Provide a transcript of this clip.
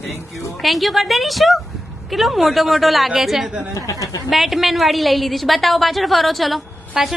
Thank you કર દે નિશુ. કેટલો મોટો મોટો લાગે છે. બેટમેન વાળી લઈ લીધી છે. બતાવો, પાછળ ફરો, ચલો પાછળ.